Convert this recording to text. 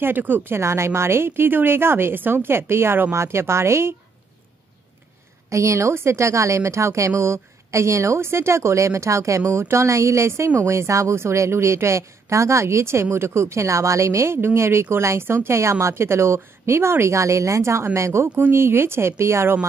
ဖြတ်တစ်ခုဖြစ်လာနိုင်ပါတယ်။ပြည်သူတွေကပဲအဆုံးဖြတ်ပေးရတော့မှာဖြစ်ပါတယ်။အရင်လိုစစ်တပ်ကလည်းမထောက်ခံဘူး။အရင်လိုစစ်တပ်ကိုလည်းမထောက်ခံဘူး၊တော်လှန်ရေးလည်းစိတ်မဝင်စားဘူးဆိုတဲ့လူတွေအတွက်ဒါကရွေးချယ်မှုတစ်ခုဖြစ်လာပါလိမ့်မယ်။လူငယ်တွေကိုယ်တိုင်ဆုံးဖြတ်ရမှာဖြစ်တယ်လို့မိဘတွေကလည်းလမ်းကြောင်းအမှန်ကိုကူညီရွေးချယ်ပေးရတော့မှာ။